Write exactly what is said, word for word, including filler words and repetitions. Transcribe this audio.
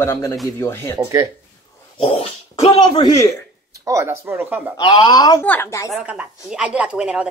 But I'm gonna give you a hint. Okay. Come over here. Oh, that's Mortal Kombat. Oh, What up, guys? Mortal Kombat. I do that to women all the